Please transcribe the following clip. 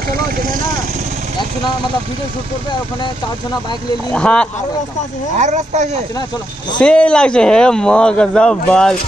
চলো যেখানে না একজনা মতলব ভিডিও শুট করবে আর ওখানে চারজনা বাইক নিয়ে। হ্যাঁ, আর রাস্তা আছে না, চলো। সেই লাগছে হে মা গজব বাল।